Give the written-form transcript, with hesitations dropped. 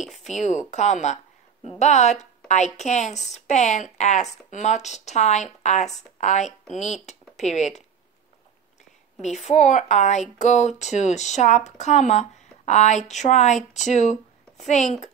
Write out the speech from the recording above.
Few, comma, but I can spend as much time as I need, period. Before I go to shop, comma, I try to think.